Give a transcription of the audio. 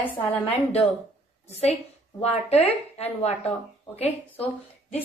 Salamander, जस्तै water and water. Okay, so this.